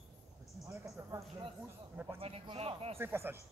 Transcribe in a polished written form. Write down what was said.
Si je viens, casse le pouce, on est parti. 5 passages.